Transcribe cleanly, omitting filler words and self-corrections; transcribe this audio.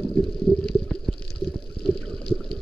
(no speech)